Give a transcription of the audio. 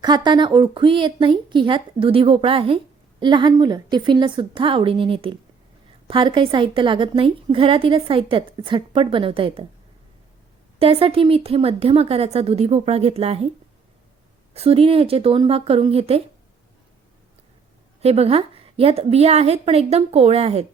खाताना ओळखूही येत नाही की ह्यात दुधी भोपळा आहे. लहान मुलं टिफिनला सुद्धा आवडीने नेतील. फार काही साहित्य लागत नाही, घरातीलच साहित्यात झटपट बनवता येतं. त्यासाठी मी इथे मध्यम आकाराचा दुधी भोपळा घेतला आहे. सुरीने ह्याचे दोन भाग करून घेते. हे बघा, यात बिया आहेत पण एकदम कोवळ्या आहेत.